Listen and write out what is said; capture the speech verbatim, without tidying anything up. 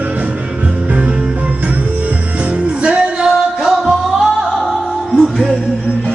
背中を向ける。